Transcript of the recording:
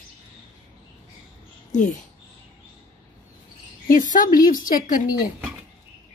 ये सब leaves check करनी है।